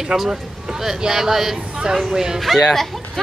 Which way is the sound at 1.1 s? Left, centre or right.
Centre.